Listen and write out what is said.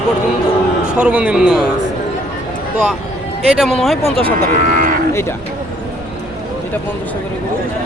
পর্যন্ত সর্বনিম্ন আছে। তো এটা মনে হয় 50,000-এর, এটা 50,000-এর গরু।